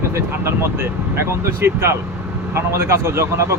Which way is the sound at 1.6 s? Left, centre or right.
Right.